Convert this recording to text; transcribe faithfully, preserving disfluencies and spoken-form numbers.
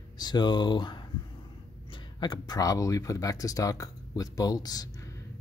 So I could probably put it back to stock with bolts.